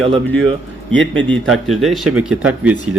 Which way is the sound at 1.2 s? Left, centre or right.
Centre.